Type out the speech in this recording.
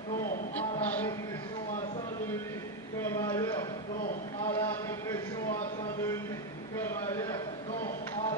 Non à la répression à Saint-Denis comme ailleurs. Non à la répression à Saint-Denis comme ailleurs. Non à